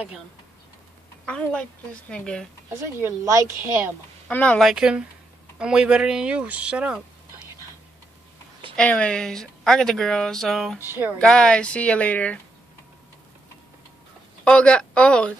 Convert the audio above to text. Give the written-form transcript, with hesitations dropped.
Like him. I don't like this nigga. I said you're like him. I'm not like him. I'm way better than you. Shut up. No, you're not. Anyways, I get the girl, so sure, guys, see you later. Oh, God. Oh,